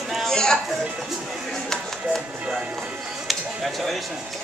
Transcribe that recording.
Yeah. Congratulations.